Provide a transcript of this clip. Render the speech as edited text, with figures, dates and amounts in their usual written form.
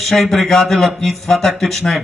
Brygady Lotnictwa Taktycznego.